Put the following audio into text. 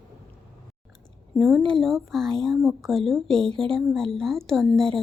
నూనెలో పాయ ముక్కలు వేగడం వల్ల తొందరగా.